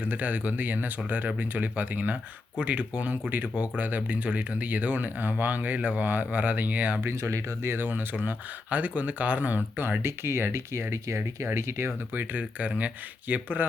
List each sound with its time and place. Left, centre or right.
0.0 s speech: right
7.0 s speech: right
7.7 s speech: right
8.1 s speech: right
10.0 s speech: right
12.1 s speech: right